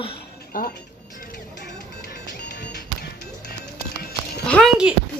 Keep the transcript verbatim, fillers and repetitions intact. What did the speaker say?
Aa. Hangi?